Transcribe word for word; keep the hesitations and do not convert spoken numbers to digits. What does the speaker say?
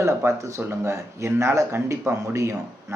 பார்த்து சொல்லுங்கள், என்னால் கண்டிப்பாக முடியும்.